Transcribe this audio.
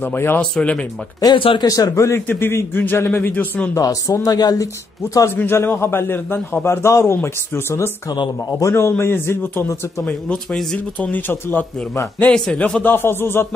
Ama yalan söylemeyin bak. Evet arkadaşlar, böylelikle bir güncelleme videosunun daha sonuna geldik. Bu tarz güncelleme haberlerinden haberdar olmak istiyorsanız kanalıma abone olmayı, zil butonuna tıklamayı unutmayın. Zil butonunu hiç hatırlatmıyorum ha. Neyse, lafı daha fazla uzatmak